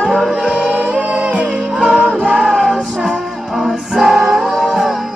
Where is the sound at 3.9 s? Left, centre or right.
Centre.